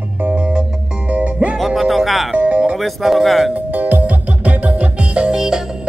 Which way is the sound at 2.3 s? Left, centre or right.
Right.